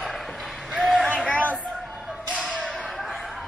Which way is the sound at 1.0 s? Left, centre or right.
Right.